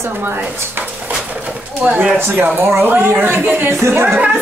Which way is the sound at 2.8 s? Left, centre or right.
Right.